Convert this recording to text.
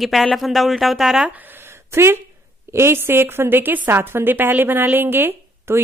पहला फंदा उल्टा उतारा, फिर इस एक फंदे के 7 फंदे पहले बना लेंगे। तो।